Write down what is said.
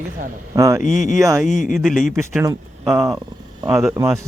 ഈ ഇതില്ലേ, ഈ പിസ്റ്റണും അത് മാസ്റ്റർ.